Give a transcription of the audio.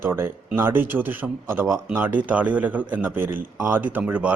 നാഡീജ്യോതിഷം അഥവാ നാഡീ താളിയോലകൾ എന്ന പേരിൽ ആദ്യ തമിഴ്.